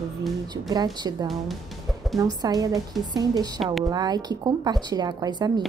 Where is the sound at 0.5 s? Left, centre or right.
Centre.